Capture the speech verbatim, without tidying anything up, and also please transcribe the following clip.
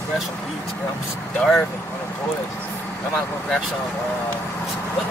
Grab some eats, and I'm starving on the boys. I'm about to go grab some, uh, what?